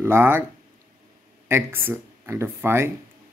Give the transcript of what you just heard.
Log X అంటే 5.